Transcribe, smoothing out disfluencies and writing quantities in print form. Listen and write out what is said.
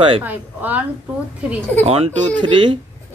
5 1 2 3 1 2 3।